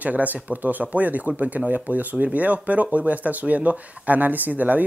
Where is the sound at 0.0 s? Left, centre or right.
Right.